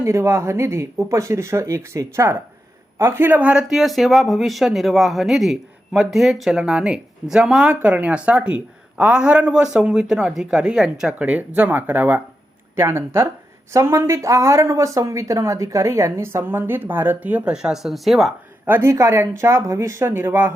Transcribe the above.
निर्वाह निधी उपशीर्ष 104 अखिल भारतीय सेवा भविष्य निर्वाह निधी मध्ये चलनाने जमा करण्यासाठी आहरण व संवितरण अधिकारी यांच्याकडे जमा करावा. त्यानंतर संबंधित आहरण व संवितरण अधिकारी यांनी संबंधित भारतीय प्रशासन सेवा अधिकाऱ्यांच्या भविष्य निर्वाह.